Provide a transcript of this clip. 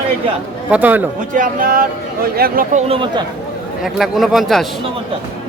কত হলো? হচ্ছে আপনার ওই 1,49,000। 1,49,000। 49।